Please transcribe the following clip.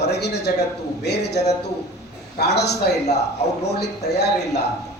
ಹೊರಗಿನ ಜಗತ್ತು, ಬೇರೆ ಜಗತ್ತು ಕಾಣಿಸ್ತಾ ಇಲ್ಲ, ಅವ್ರು ನೋಡ್ಲಿಕ್ಕೆ ತಯಾರಿಲ್ಲ ಅಂತ.